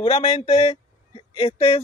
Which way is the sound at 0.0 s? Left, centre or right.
Left.